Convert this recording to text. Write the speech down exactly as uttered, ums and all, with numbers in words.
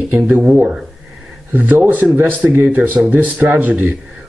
In the war. Those investigators of this tragedy.